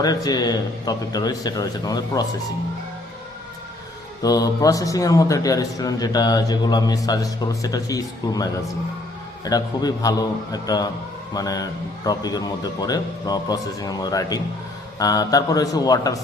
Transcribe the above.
পরের যে টপিকটা রয়েছে, সেটা রয়েছে তোমাদের প্রসেসিং। তো প্রসেসিংয়ের মধ্যে, ডিয়ার স্টুডেন্ট, যেগুলো আমি সাজেস্ট করবো সেটা হচ্ছে স্কুল ম্যাগাজিন। এটা খুবই ভালো একটা মানে টপিকের মধ্যে পড়ে প্রসেসিংয়ের মধ্যে রাইটিং। তারপর রয়েছে ওয়াটার।